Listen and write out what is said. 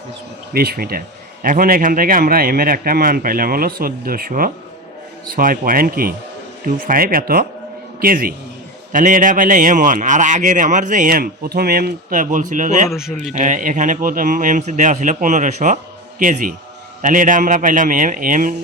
20 metre. এখন এখান থেকে আমরা এম এর একটা মান পাইলাম হলো 1406 পয়েন্ট কি 25 এত কেজি। তাহলে এটা পাইলে এম ওয়ান। আর আগের আমার যে এম, প্রথম এম তো বলছিল যে 1500 লিটার। এখানে প্রথম এম দেওয়া ছিল 1500 কেজি। তাহলে এটা আমরা পাইলাম এম। এম।